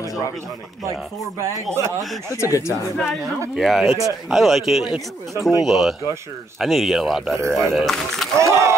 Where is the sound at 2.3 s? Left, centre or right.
Left.